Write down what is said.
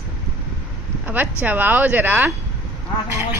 अब चबाओ जरा।